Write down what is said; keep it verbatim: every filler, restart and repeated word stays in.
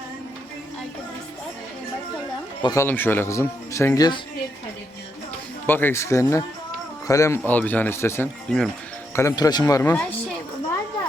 Arkadaşlar e, bakalım. Bakalım şöyle kızım. Sen gez. Bak eksiklerine. Kalem al bir tane istersen. Bilmiyorum. Kalem tıraşın var mı? Ben şey var da.